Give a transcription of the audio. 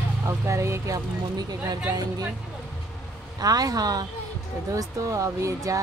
और कह रही है कि आप मम्मी के घर जाएंगे आए। हाँ तो दोस्तों अब ये जा।